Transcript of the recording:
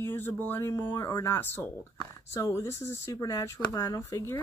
Usable anymore or not sold. So this is a Supernatural vinyl figure.